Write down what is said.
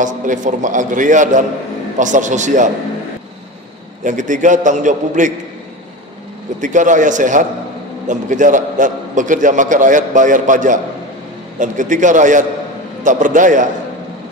Reforma agraria dan pasar sosial. Yang ketiga, tanggung jawab publik. Ketika rakyat sehat dan bekerja, maka rakyat bayar pajak. Dan ketika rakyat tak berdaya,